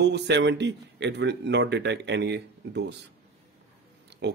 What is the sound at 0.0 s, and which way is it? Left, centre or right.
Speech, right.